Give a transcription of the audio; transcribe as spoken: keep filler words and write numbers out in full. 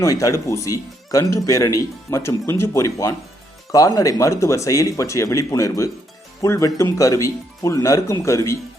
நோய் தடுப்பூசி, கன்று பேரணி மற்றும் குஞ்சு பொரிப்பான், கால்நடை மருத்துவர் செயலி பற்றிய விழிப்புணர்வு, புல் வெட்டும் கருவி, புல் நறுக்கும் கருவி.